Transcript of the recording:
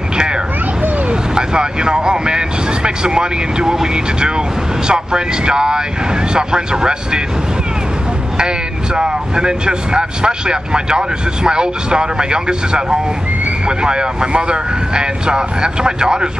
Care. I thought, you know, oh man, just let's make some money and do what we need to do. Saw friends die, saw friends arrested. And then just, especially after my daughters, this is my oldest daughter, my youngest is at home with my mother, and after my daughters